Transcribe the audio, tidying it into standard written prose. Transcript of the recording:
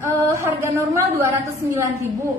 Harga normal 209.000.